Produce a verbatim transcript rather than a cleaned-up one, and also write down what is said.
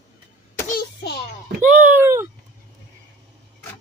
Woo!